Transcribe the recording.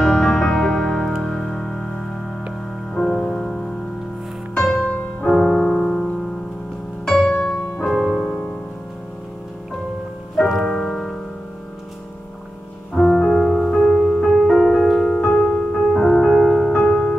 (no speech)